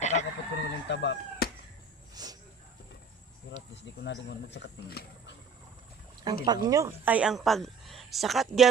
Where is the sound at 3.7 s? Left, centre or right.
Left.